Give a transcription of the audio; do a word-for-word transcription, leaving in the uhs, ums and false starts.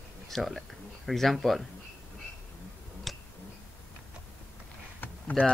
So, for example, the